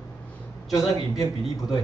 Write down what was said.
就是那个影片比例不对。